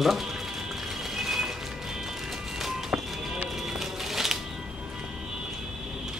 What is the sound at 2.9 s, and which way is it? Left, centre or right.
Run, centre.